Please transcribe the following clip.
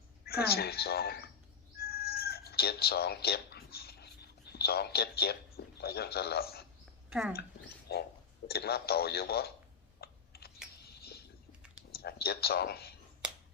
ค่ะ ซื้อ 272 เก็บ 277 ไปจังซั่นล่ะ ค่ะ โอ้ สิมาเป่าอยู่บ่ 72